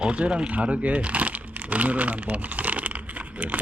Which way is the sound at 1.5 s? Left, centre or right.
Right.